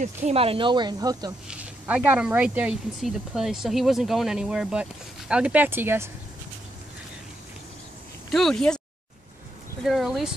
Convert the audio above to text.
Just came out of nowhere and hooked him. I got him right there. You can see the place. So he wasn't going anywhere, but I'll get back to you guys. Dude, he has... We're going to release.